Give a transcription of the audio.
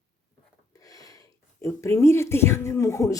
Приміряти я не можу.